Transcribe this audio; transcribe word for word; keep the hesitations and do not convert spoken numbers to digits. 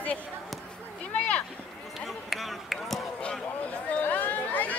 Взимай я!